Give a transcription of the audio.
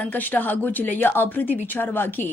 ಸಂಕಷ್ಟ ಹಾಗೂ ಜಿಲ್ಲೆಯ ಅಭಿವೃದ್ಧಿ ವಿಚಾರವಾಗಿ.